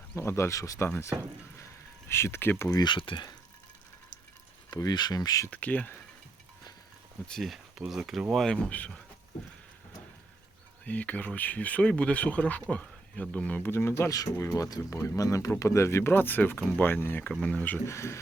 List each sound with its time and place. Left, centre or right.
0.2 s speech: left
2.0 s speech: left
2.6 s speech: left
4.7 s speech: left
5.5 s speech: left
7.3 s speech: centre
8.5 s speech: centre
10.8 s speech: left
13.6 s speech: left
14.1 s speech: left
17.8 s speech: left